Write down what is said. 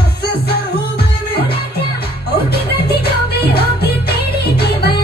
से सर हूँ। ओ राजा होगी गलती जो भी होगी तेरी।